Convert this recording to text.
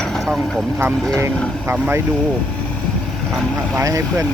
ช่องผมทำเองทำไว้ดู ทำไว้ให้เพื่อน